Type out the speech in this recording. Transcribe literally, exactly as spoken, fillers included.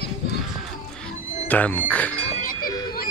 Танк.